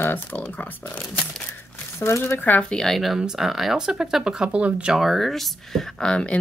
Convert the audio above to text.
Skull and Crossbones. So those are the crafty items. I also picked up a couple of jars in